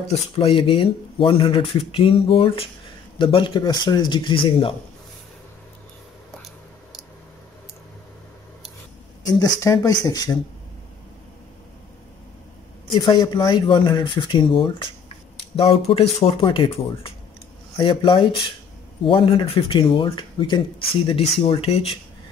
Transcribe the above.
The supply again, 115 volt. The bulk capacitance is decreasing now. In the standby section, if I applied 115 volt, the output is 4.8 volt. I applied 115 volt, we can see the DC voltage.